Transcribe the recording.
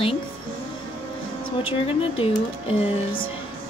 Length. So what you're going to do is